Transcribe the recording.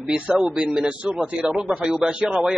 بثوب من السرة إلى الركبة فيباشرها وهي.